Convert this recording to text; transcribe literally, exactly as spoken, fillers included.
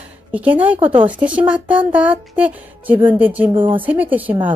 いけないことをしてしまったんだって自分で自分を責めてしまう。